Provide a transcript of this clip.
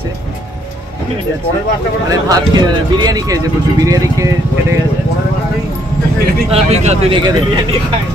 মানে ভাত খেয়ে, বিরিয়ানি খেয়েছে প্রচুর, বিরিয়ানি খেয়ে কেটে গেছে। তুই রেখে দে।